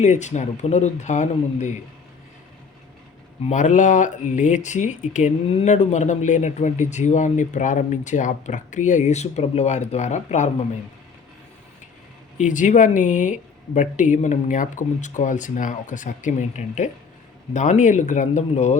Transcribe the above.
లేచినారు, పునరుత్థానం ఉంది. మరలా లేచి ఇకెన్నడూ మరణం లేనటువంటి జీవాన్ని ప్రారంభించే ఆ ప్రక్రియ యేసు ప్రభుల వారి ద్వారా ప్రారంభమైంది. ఈ జీవాన్ని బట్టి మనం జ్ఞాపకం ఉంచుకోవాల్సిన ఒక సత్యం ఏంటంటే, దానియేలు గ్రంథంలో.